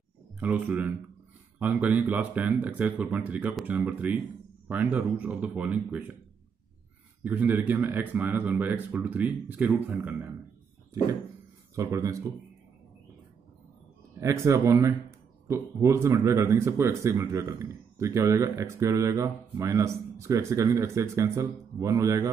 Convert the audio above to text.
Hello student, आज हम करेंगे class 10th exercise 4.3 का question number 3, find the roots of the following equation. Equation दे रखी है हमें x minus 1 by x equal to 3, इसके रूट फाइंड करना है हमें। ठीक है, सॉल्व करते हैं इसको। x है अपॉन में तो होल से मल्टीप्लाई कर देंगे, सबको x से मल्टीप्लाई कर देंगे तो क्या हो जाएगा, एक्स स्क्वायर हो जाएगा माइनस, इसको x से करेंगे तो x से x cancel, 1 हो जाएगा।